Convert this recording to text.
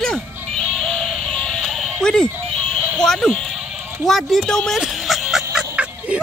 Widih. Waduh. Wadidaw, men.